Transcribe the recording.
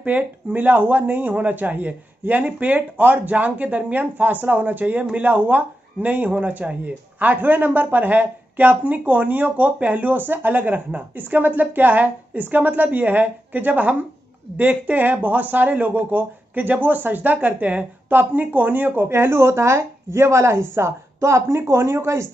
पेट मिला हुआ नहीं होना चाहिए, यानी पेट और जांघ के दरमियान फासला होना चाहिए, मिला हुआ नहीं होना चाहिए। आठवें नंबर पर है कि अपनी कोहनियों को पहलुओं से अलग रखना। इसका मतलब क्या है? इसका मतलब यह है कि जब हम देखते हैं बहुत सारे लोगों को कि जब वो सजदा करते हैं तो अपनी कोहनियों को, पहलू होता है ये वाला हिस्सा, तो अपनी कोहनियों का इस